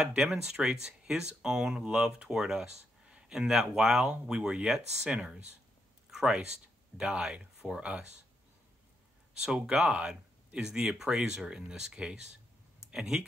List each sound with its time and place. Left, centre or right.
0.0 s speech: centre
9.4 s speech: centre